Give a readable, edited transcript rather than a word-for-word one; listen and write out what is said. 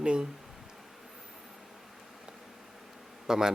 นึง ประมาณ